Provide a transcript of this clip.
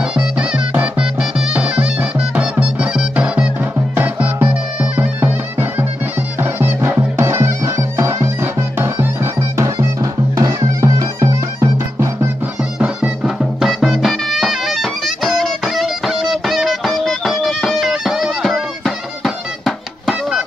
(no speech)